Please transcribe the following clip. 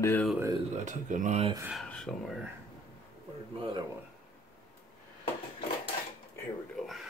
Do is I took a knife somewhere. Where's my other one? Here we go.